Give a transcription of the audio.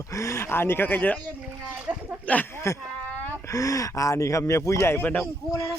อันนี้เขาก็จะ นี่ครับเมียผู้ใหญ่เพิ่นนะ ครูแล้วนะ